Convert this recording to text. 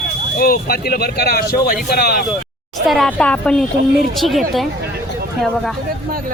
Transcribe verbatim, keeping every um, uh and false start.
ओ पातीला भर करा, शेवभाजी करा. तर आता आपण इथून मिरची घेतोय. हे बघा.